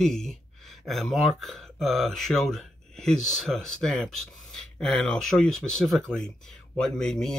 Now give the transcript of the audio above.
And Mark showed his stamps, and I'll show you specifically what made me